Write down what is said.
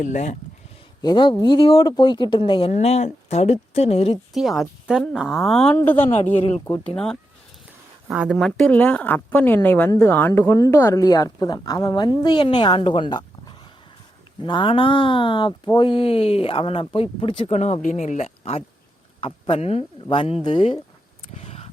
இல்லை, ஏதோ வீதியோடு போய்கிட்டு இருந்த என்ன தடுத்து நிறுத்தி அத்தன் ஆண்டுதன் அடியரில் கூட்டினான். அது மட்டும் இல்லை, அப்பன் என்னை வந்து ஆண்டு கொண்டு அருளிய அற்புதம். அவன் வந்து என்னை ஆண்டு கொண்டான். நானாக போய் அவனை போய் பிடிச்சிக்கணும் அப்படின்னு இல்லை. அப்பன் வந்து.